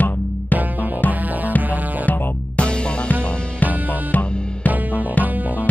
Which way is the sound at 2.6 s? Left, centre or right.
Left.